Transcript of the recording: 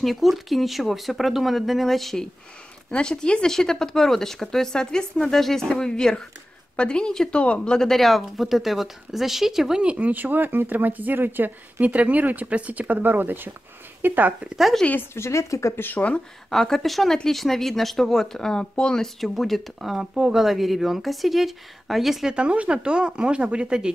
Куртки, ничего, все продумано до мелочей. Значит, есть защита подбородочка, то есть, соответственно, даже если вы вверх подвинете, то благодаря вот этой вот защите вы ничего не травматизируете, не травмируете, простите, подбородочек. Итак, также есть в жилетке капюшон. Капюшон отлично видно, что вот полностью будет по голове ребенка сидеть. Если это нужно, то можно будет одеть.